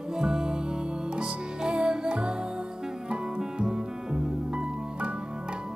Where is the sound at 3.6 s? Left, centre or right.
Right.